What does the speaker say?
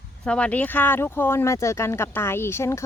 สวัสดีค่ะทุกคนมาเจอกันกับตายอีกเช่นเค